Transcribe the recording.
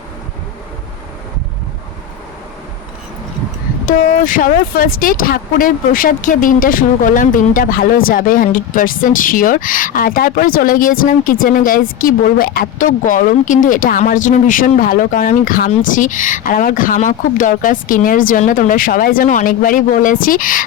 তো সবার ফার্স্টে ঠাকুরের প্রসাদ খেয়ে দিনটা শুরু করলাম। দিনটা ভালো যাবে 100% শিওর। আর তারপরে চলে গিয়েছিলাম কিচেনে। গাইজ কি বলবো, এত গরম, কিন্তু এটা আমার জন্য ভীষণ ভালো, কারণ আমি ঘামছি আর আমার ঘামা খুব দরকার স্কিনের জন্য। তোমরা সবাই যেন অনেকবারই বলেছি।